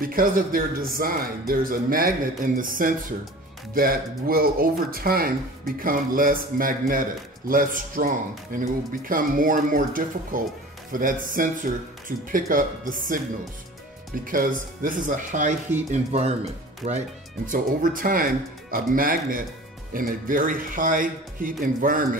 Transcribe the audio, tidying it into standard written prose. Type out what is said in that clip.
Because of their design, there's a magnet in the sensor that will over time become less magnetic, less strong, and it will become more and more difficult for that sensor to pick up the signals because this is a high heat environment, right? And so over time, a magnet in a very high heat environment